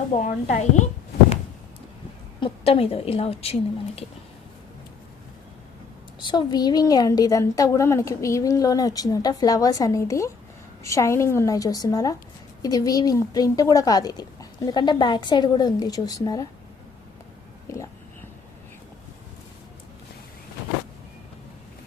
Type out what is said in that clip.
బాగుంటాయి. మొత్తం ఇదో ఇలా వచ్చింది మనకి. సో వీవింగ్ అండి, ఇదంతా కూడా మనకి వీవింగ్లోనే వచ్చిందంట. ఫ్లవర్స్ అనేది షైనింగ్ ఉన్నాయి చూస్తున్నారా. ఇది వీవింగ్, ప్రింట్ కూడా కాదు ఇది, ఎందుకంటే బ్యాక్ సైడ్ కూడా ఉంది చూస్తున్నారా ఇలా.